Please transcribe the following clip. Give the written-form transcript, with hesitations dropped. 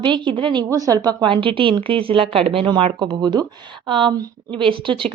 ಬೇಕಿದ್ದರೆ ನೀವು ಸ್ವಲ್ಪ ಕ್ವಾಂಟಿಟಿ ಇನ್ಕ್ರೀಸ್ ಇಲ್ಲ ಕಡಿಮೆನೂ ಮಾಡ್ಕೋಬಹುದು. ನೀವು ಎಷ್ಟು ಚಿಕನ್.